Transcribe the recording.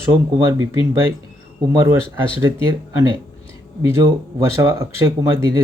સોમકુમાર બિપિનભાઈ, ઉંમર વર્ષ આશરે 13 અને બીજો વસાવા અક્ષયકુમાર દિનેશ.